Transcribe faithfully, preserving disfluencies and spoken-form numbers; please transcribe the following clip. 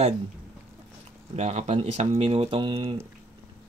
Wala ka pa isang minutong.